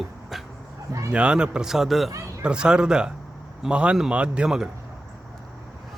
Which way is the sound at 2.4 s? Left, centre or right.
Centre.